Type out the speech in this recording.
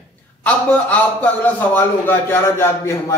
अब आपका अगला सवाल होगा, चारा जात भी हमारे।